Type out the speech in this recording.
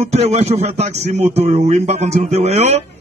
Nou te wè chofè taksi moto yo wi, m pa konn si nou te wè yo.